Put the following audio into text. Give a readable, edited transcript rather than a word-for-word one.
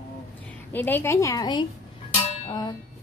Thì đây cả nhà ơi.